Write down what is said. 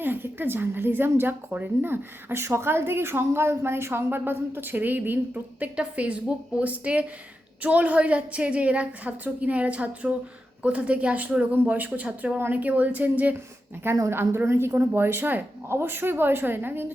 এক একটা জার্নালিজম যা করেন না, আর সকাল থেকে সংবাদ মাধ্যম তো ছেড়েই দিন, প্রত্যেকটা ফেসবুক পোস্টে ট্রোল হয়ে যাচ্ছে যে এরা ছাত্র কিনা, এরা ছাত্র কোথা থেকে আসলো, এরকম বয়স্ক ছাত্র। এবার অনেকে বলছেন যে কেন আন্দোলনের কি কোনো বয়স হয়? অবশ্যই বয়স হয় না, কিন্তু।